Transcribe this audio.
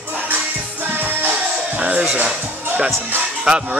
There's got some Bob.